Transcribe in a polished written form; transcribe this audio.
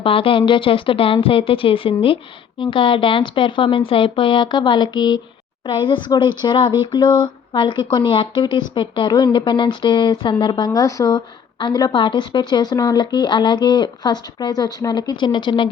బాగా ఎంజాయ్ చేస్తూ డ్యాన్స్ అయితే చేసింది. ఇంకా డ్యాన్స్ పెర్ఫార్మెన్స్ అయిపోయాక వాళ్ళకి ప్రైజెస్ కూడా ఇచ్చారు. ఆ వీక్లో వాళ్ళకి కొన్ని యాక్టివిటీస్ పెట్టారు ఇండిపెండెన్స్ డే సందర్భంగా. సో అందులో పార్టిసిపేట్ చేసిన వాళ్ళకి, అలాగే ఫస్ట్ ప్రైజ్ వచ్చిన వాళ్ళకి చిన్న చిన్న.